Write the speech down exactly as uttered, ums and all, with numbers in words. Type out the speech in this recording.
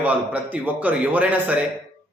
వాళ్ళు ప్రతి ఒక్కరు ఎవరైనా సరే.